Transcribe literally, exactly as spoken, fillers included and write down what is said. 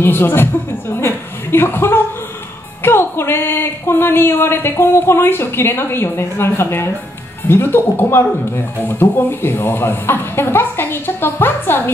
印象に。そうですよね。いや、この今日これこんなに言われて、今後この衣装着れないよね、なんかね。見るとこ困るんよね、ほんまどこ見ていいか分からへん。あ、でも確かにちょっとパンツは。